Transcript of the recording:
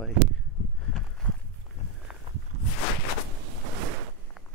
Way.